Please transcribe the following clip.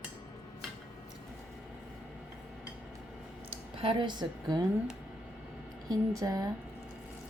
파를 섞은 흰자.